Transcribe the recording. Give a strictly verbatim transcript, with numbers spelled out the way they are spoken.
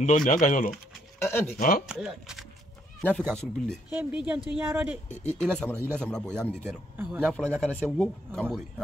Ndɔn an ka ɲɔ lɔ. Ɛn de. Han? N y'a fɛ k'a surupili de. He n b'i janto n y'a rɔ de. I la samara i la samara bɔ y'a minɛ tɛ dɔn. N y'a fɔla ɲa kana se wo kan bolo.